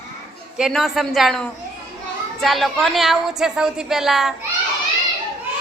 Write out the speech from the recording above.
કે ન સમજાણું? ચાલો, કોને આવવું છે સૌથી પહેલા?